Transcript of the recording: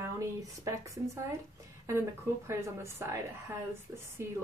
Brownie specks inside. And then the cool part is on the side, it has the C.